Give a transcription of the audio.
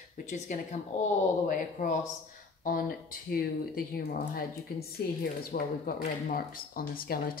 which is going to come all the way across onto the humeral head. You can see here as well, we've got red marks on the skeleton.